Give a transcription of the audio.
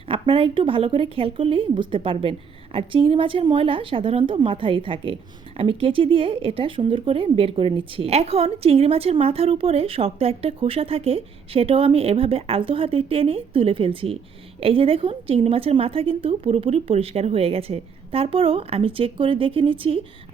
আপনারা একটু ভালো করে খেয়াল করলেই বুঝতে পারবেন। আর চিংড়ি মাছের ময়লা সাধারণত মাথায় থাকে। আমি কেচি দিয়ে এটা সুন্দর করে বের করে নিচ্ছি। এখন চিংড়ি মাছের মাথার উপরে শক্ত একটা খোসা থাকে, সেটাও আমি এভাবে আলতো হাতে টেনে তুলে ফেলছি। এই যে দেখুন, চিংড়ি মাছের মাথা কিন্তু পুরোপুরি পরিষ্কার হয়ে গেছে। তারপরও আমি চেক করে দেখে নিচ্ছি।